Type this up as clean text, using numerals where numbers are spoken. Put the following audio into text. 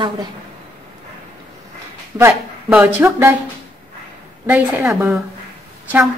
Sau đây. Vậy bờ trước đây, đây sẽ là bờ trong.